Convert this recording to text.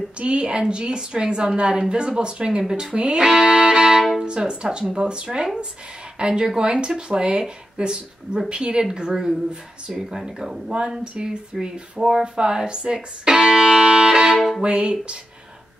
D and G strings on that invisible string in between. So it's touching both strings. And you're going to play this repeated groove. So you're going to go 1, 2, 3, 4, 5, 6, wait.